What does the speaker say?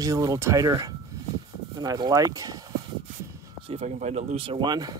She's a little tighter than I'd like. See if I can find a looser one.